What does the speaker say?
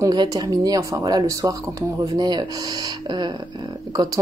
Congrès terminé, enfin voilà, le soir quand on revenait, quand